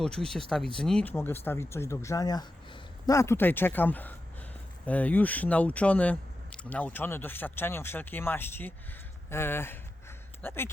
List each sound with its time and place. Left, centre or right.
0.0 s speech: centre